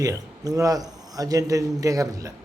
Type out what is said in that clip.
നിങ്ങൾ അർജന്റീന ഇന്ത്യക്കാരനല്ല.